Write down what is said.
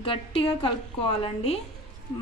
గట్టిగా కలుపుకోవాలండి.